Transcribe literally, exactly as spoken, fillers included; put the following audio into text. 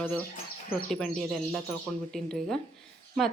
ಅದು ರೊಟ್ಟಿ ಬಂಡಿ ಅದೆಲ್ಲ ತೊಳ್ಕೊಂಡು ಬಿಟ್ಟಿನಿ ರೀ ಈಗ. ಮತ್ತು.